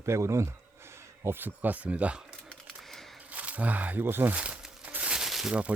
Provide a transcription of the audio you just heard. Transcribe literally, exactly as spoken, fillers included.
빼고는 없을 것 같습니다. 아, 이곳은 제가 볼.